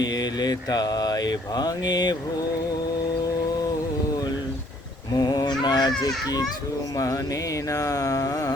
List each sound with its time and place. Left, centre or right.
0.1 s mantra: left
5.1 s honk: left
6.9 s carnatic music: left